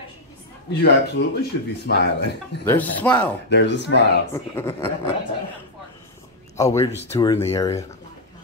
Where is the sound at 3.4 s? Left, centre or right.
Left.